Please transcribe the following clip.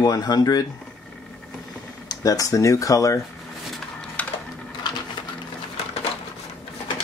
100. That's the new color.